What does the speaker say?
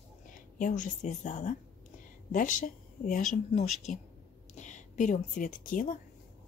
Я уже связала. Дальше вяжем ножки. Берем цвет тела.